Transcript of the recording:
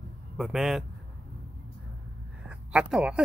But man, I thought I